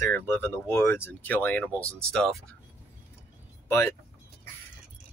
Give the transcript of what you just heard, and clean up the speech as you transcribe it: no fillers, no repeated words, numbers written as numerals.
There and live in the woods and kill animals and stuff. But